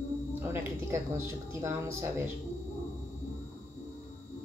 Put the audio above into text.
Una crítica constructiva, vamos a ver.